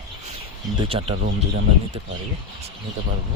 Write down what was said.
দুই চারটা রুম যদি আমরা নিতে পারবো।